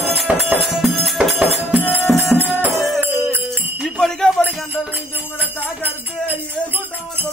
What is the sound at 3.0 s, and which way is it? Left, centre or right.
Jingle bell, right.